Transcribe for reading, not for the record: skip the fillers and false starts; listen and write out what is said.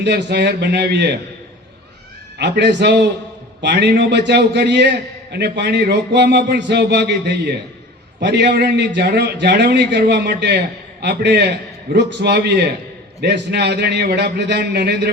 સુંદર શહેર બનાવીએ. આપણે સૌ પાણીનો બચાવ કરીએ અને પાણી રોકવામાં પણ સહભાગી થઈએ. પર્યાવરણની જાળવણી કરવા માટે આપણે વૃક્ષ વાવીએ. દેશના આદરણીય વડાપ્રધાન નરેન્દ્ર